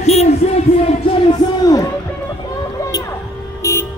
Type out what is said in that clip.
Is guilty of genocide.